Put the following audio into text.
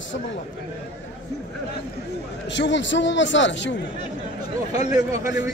الله. شوفوا مسوم ومصالح، شوفوا. خلي.